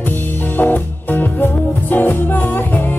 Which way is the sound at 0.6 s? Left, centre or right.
Left.